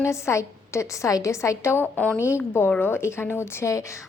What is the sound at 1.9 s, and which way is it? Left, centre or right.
Speech, centre.